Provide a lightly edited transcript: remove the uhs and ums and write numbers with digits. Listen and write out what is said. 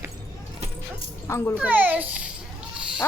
आंघोळ करायची.